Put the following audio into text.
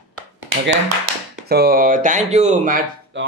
Okay, so thank you Matt.